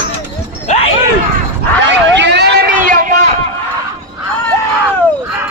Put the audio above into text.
తగ్గేదేలే నీ అమ్మ.